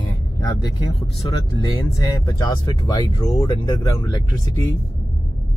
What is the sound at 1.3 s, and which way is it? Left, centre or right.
Speech, centre.